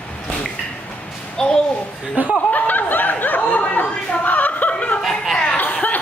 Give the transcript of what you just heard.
Oh. Oh.